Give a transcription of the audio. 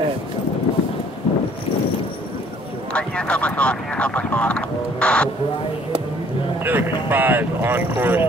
6-5 on course.